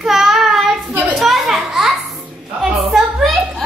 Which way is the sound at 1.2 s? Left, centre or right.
Centre.